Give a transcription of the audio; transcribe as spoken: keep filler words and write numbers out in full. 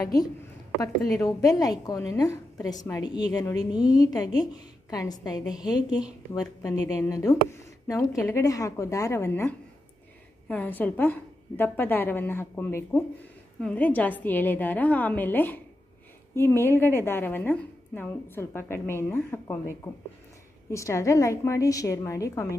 ಆಗಿ ಪಕ್ಕದಲ್ಲಿರೋ bell ಐಕಾನನ್ನು press ಮಾಡಿ. ಈಗ ನೋಡಿ ನೀಟಾಗಿ ಕಾಣಿಸ್ತಾ ಇದೆ ಹೇಗೆ ವರ್ಕ್ ಬಂದಿದೆ ಅನ್ನೋದು. ನಾವು ಕೆಳಗಡೆ ಹಾಕೋ ದಾರವನ್ನು ಸ್ವಲ್ಪ ದಪ್ಪ ದಾರವನ್ನು ಹಾಕ್ಕೊಬೇಕು, ಅಂದರೆ ಜಾಸ್ತಿ ಎಳೆ ದಾರ. ಆಮೇಲೆ ಈ ಮೇಲ್ಗಡೆ ದಾರವನ್ನು ನಾವು ಸ್ವಲ್ಪ ಕಡಿಮೆಯನ್ನು ಹಾಕ್ಕೊಬೇಕು. ಇಷ್ಟ ಆದರೆ ಲೈಕ್ ಮಾಡಿ, ಶೇರ್ ಮಾಡಿ, ಕಾಮೆಂಟ್.